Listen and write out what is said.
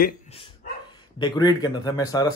Decorate करना था। मैं सारा।